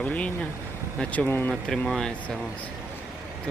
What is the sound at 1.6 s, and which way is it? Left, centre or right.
Speech, centre.